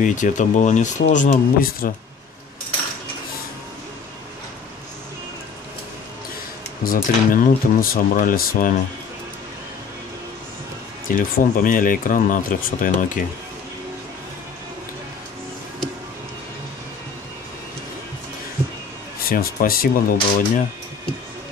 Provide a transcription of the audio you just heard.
Видите, это было несложно, быстро. За 3 минуты мы собрали с вами телефон, поменяли экран на 300 Nokia. Всем спасибо, доброго дня.